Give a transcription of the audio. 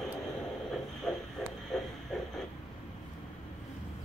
(no speech)